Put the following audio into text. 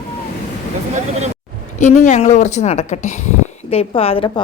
ഇനി ഞങ്ങൾ കുറച്ച് നടക്കട്ടെ. ഇതേ പാതിര.